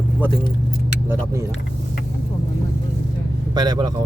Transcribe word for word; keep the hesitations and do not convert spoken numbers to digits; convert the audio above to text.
ว่าถึงระดับนี้นะ ไปได้บ่ล่ะเขา